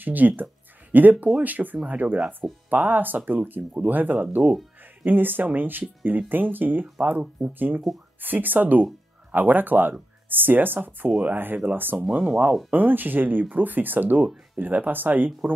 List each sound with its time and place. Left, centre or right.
0.0 s speech: right
4.4 s speech: centre
5.0 s speech: right
12.0 s speech: right
12.4 s speech: centre
12.7 s speech: right
14.2 s speech: centre
14.6 s speech: right